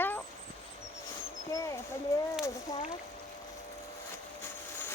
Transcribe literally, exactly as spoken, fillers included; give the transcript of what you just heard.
โอเค ไปเลยนะคะ